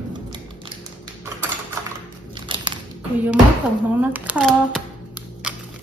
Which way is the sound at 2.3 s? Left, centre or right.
Centre.